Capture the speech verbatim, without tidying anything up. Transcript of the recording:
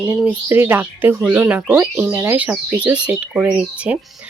মিস্ত্রি ডাকতে হলো না কো, এনারাই সব কিছু সেট করে দিচ্ছে।